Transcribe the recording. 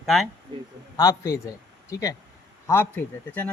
काय? Half phase आहे. ठीक आहे, हाफ फेज आहे. त्याच्यानंतर.